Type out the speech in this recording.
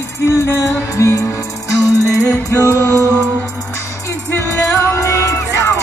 If you love me, don't let go. If you love me, don't.